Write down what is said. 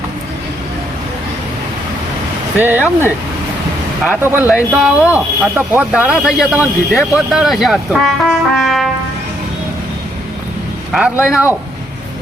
છે એમ ને? હા, તો પણ લઈને તો આવો. આ તો 5 દાડા થઈ ગયા, તમને કીધે 5 દાડા છે આજ તો. હાર લઈને આવો.